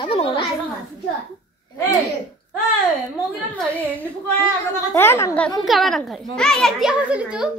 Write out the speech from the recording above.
Nangkai, fuka nangkai. Ei, ya dia hotel itu.